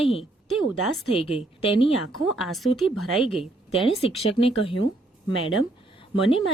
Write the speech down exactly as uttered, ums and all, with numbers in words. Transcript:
નહીં. તે ઉદાસ થઈ ગઈ. તેની આંખો આંસુથી ભરાઈ ગઈ. તેણે શિક્ષકને કહ્યું, મેડમ, મને.